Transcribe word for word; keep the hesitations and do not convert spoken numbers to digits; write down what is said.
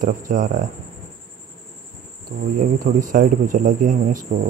तरफ जा रहा है। तो ये भी थोड़ी साइड पे चला गया, मैं इसको।